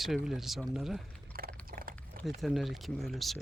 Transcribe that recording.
Geçirebiliriz onları. Veteriner hekim öyle söylüyor.